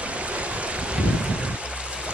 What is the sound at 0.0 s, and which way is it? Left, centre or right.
Boat, right.